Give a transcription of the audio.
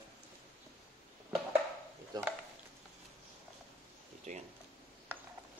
Ito. Dito yan.